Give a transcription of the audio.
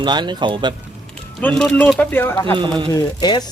ร้านเขาแบบ รูดรูดรูดแป๊บเดียว รหัสของมันคือ S